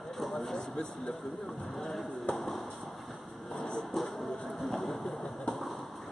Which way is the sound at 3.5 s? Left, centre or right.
Left.